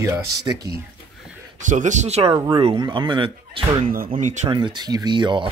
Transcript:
Sticky. So this is our room. I'm going to let me turn the TV off.